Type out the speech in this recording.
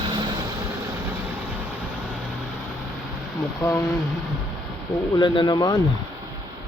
Mukhang uulan na naman.